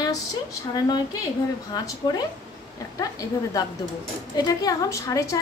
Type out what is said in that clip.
আসছে 9.5কে এইভাবে ভাঁজ করে একটা এভাবে দাগ দেবো। এটাকে এখন 4.5।